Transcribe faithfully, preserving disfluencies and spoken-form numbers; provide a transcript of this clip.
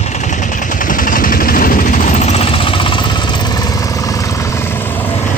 (no speech)